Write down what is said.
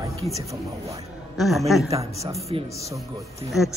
My kids and for my wife. How many times I feel so good. You know?